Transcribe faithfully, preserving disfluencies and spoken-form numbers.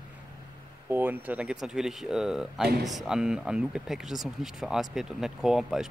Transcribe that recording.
Und äh, dann gibt es natürlich äh, einiges an, an NuGet-Packages noch nicht für A S P Punkt NET Core.